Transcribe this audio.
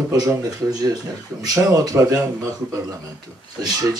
Porządnych ludzi jest nie tylko. Mszę odprawiamy w gmachu parlamentu. Ktoś siedzi.